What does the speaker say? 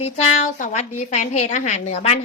ดีเจ้า สวัสดีแฟนเพจอาหารเหนือบ้าน